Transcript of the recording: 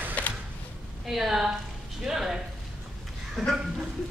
Hey, what you doing over there?